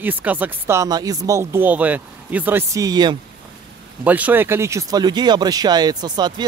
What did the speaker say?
Из Казахстана, из Молдовы, из России. Большое количество людей обращается.